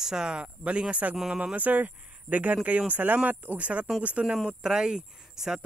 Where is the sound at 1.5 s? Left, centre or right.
Right.